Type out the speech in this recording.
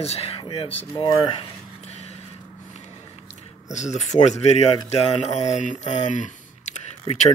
We have some more. This is the fourth video I've done on return.